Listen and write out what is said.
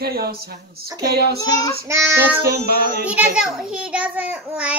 Chaos House, Okay. Chaos House. No. Let's stand by. He doesn't like.